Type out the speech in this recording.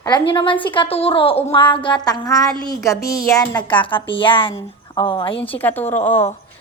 Alam niyo naman si Katuro, umaga, tanghali, gabi yan, nagkakape yan. Oh, ayun si Katuro, oh.